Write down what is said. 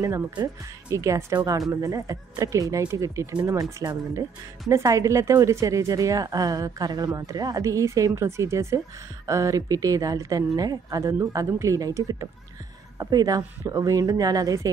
നമുക്ക് ഈ gas stove കാണുമ്പോൾ തന്നെ എത്ര ക്ലീനായിട്ട് കിട്ടിയിട്ടുണ്ടെന്ന് മനസ്സിലാവുന്നുണ്ട്. പിന്നെ സൈഡിലത്തെ ഒരു ചെറിയ ചെറിയ കറകൾ മാത്രമേ, അത് ഈ same procedures repeat ചെയ്താൽ തന്നെ അതും ക്ലീനായിട്ട് കിട്ടും. അപ്പോൾ ഇതാ വീണ്ടും ഞാൻ അതേ സെയിം.